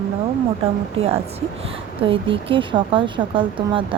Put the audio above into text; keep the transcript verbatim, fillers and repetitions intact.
আমরাও মোটামুটি আছি। তো এদিকে সকাল সকাল তোমার।